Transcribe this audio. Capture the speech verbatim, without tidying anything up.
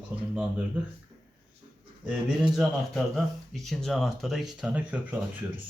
Konumlandırdık. Birinci anahtardan ikinci anahtara iki tane köprü atıyoruz.